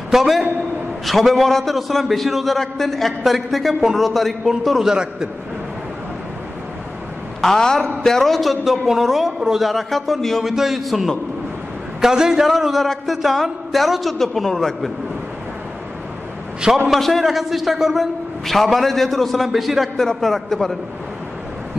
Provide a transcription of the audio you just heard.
তবে শবে বরাতে রসুলাম বেশি রোজা রাখতেন, 1 তারিখ থেকে 15 তারিখ পর্যন্ত রোজা রাখতেন। আর 13, 14, 15 রোজা রাখা তো নিয়মিতই সুন্নত। কাজেই যারা রোজা রাখতে চান 13, 14, 15 রাখবেন, সব মাসেই রাখার চেষ্টা করবেন। শাবানে যেহেতু রসুলাম বেশি রাখতেন, আপনারা রাখতে পারেন।